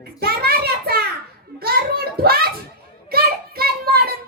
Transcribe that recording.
दराऱ्याचा गरुड ध्वज कडकन मोडून.